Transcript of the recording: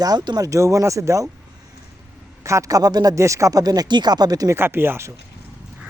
যাও, তোমার যৌবন আছে, দাও। খাট কাঁপাবে না, দেশ কাঁপাবে না, কি কাঁপাবে তুমি কাঁপিয়ে আসো।